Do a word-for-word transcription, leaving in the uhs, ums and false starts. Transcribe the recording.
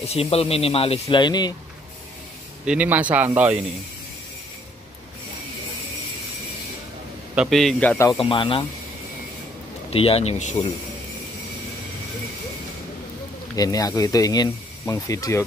Simple, minimalis. Lah ini ini Mas Santo ini. Tapi nggak tahu kemana dia nyusul. Ini aku itu ingin mengvideo.